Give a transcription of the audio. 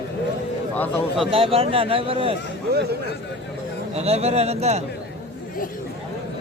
নাই পারেন না, নাই পারেন, নাই পারেন।